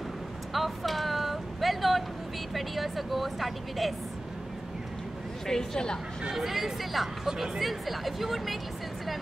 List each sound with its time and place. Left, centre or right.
0.5 s vehicle: centre
2.5 s a woman's voice: centre
5.5 s a woman's voice: centre
6.3 s speech: centre